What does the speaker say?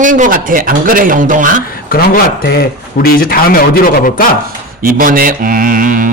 것 같아. 안 그래, 영동아? 그런 것 같아. 우리 이제 다음에 어디로 가볼까? 이번에.